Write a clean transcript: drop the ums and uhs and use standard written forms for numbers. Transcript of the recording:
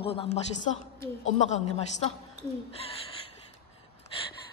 건 안 맛있어? 응. 엄마가 한 게 맛있어? 응.